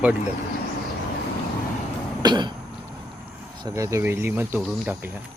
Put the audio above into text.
पडलं. सगळ्या त्या वेली मग तोडून टाकल्या.